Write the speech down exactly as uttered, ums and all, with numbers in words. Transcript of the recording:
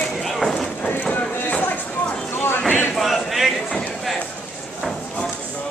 Just like sparring. Come on, hands up, Nick.